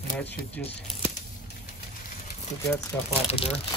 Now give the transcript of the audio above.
And that should just get that stuff off of there.